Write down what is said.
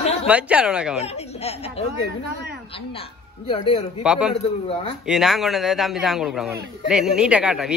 மச்சான் உனக்கு அவன். பாப்போம், இது நான் கொண்டு வந்ததை தம்பி தான் கொடுக்குறாங்க. டேய், நீட்டா காட்டுறேன்.